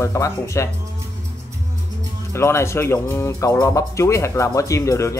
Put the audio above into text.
Mời các bác cùng xem. Loa này sử dụng cầu loa bắp chuối hoặc là mỡ chim đều được nha.